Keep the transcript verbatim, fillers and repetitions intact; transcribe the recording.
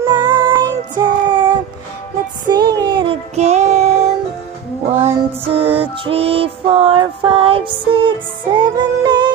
Nine, ten. Let's sing it again. One, two, three, four, five, six, seven, eight.